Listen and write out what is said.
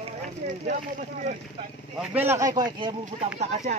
Bela kai koe ke buta-buta kaca.